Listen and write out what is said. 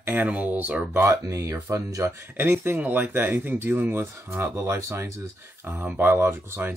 Animals or botany or fungi, anything like that, anything dealing with the life sciences, biological sciences.